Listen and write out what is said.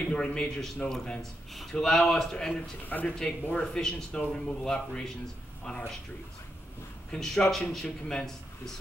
During major snow events to allow us to undertake more efficient snow removal operations on our streets. Construction should commence this